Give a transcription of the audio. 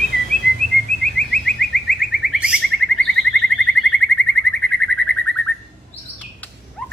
(no speech)